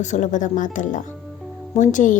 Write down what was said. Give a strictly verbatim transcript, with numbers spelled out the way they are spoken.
ಸುಲಭದ ಮಾತಲ್ಲ. ಮುಂಚೆ.